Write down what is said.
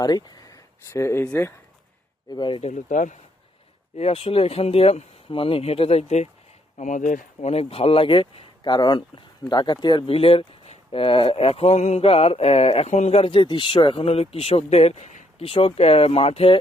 বাড়ি। সে এই যে এবার এটা হলো তার। এই আসলে এখান দিয়ে মানে হেঁটে যাইতে আমাদের অনেক ভাল লাগে, কারণ ডাকাতিয়ার বিলের এখনকার যে দৃশ্য, এখন হলো কৃষক মাঠে।